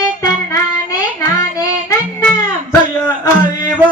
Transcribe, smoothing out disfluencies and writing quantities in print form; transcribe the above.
தன்னானே நானே நன்னாம். செய்ய.